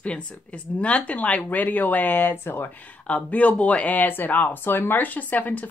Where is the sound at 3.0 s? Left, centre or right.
Left.